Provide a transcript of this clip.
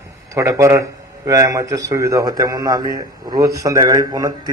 थोड्याफार व्यायामाच्या सुविधा होत्या, म्हणून आम्ही रोज संध्याकाळी पुन्हा.